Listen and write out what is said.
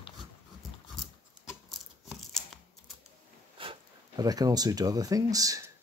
But I can also do other things.